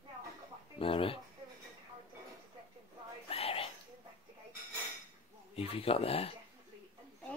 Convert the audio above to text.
Mary? Mary? Have you got there?